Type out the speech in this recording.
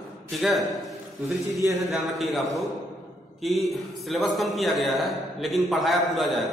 ठीक है। दूसरी चीज ये है, ध्यान रखिएगा आप लोग कि सिलेबस कम किया गया है लेकिन पढ़ाया पूरा जाएगा।